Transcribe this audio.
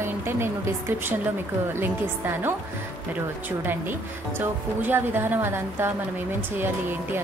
అంటే నేను డిస్క్రిప్షన్లో మీకు లింక్ ఇస్తాను, మీరు చూడండి. సో పూజా విధానం అదంతా మనం ఏమేం చేయాలి ఏంటి.